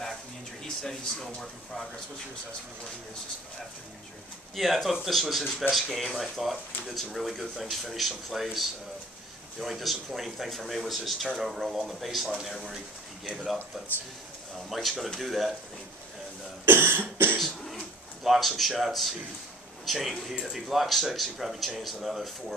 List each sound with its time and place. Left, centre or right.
0.8 s speech: centre
4.6 s speech: centre
13.7 s speech: centre
16.6 s cough: right
17.7 s speech: centre